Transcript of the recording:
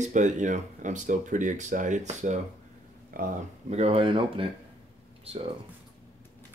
But you know, I'm still pretty excited. So I'm gonna go ahead and open it. So.